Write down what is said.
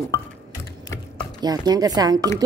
อยากหยังก็สร้างกิน